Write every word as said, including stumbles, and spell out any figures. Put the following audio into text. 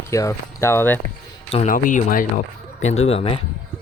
ဒီတော့ဒါပါပဲ။ကျွန်တော်နောက်ဗီဒီယိုမှာကျွန်တော်ပြန်တွေ့ပါမယ်။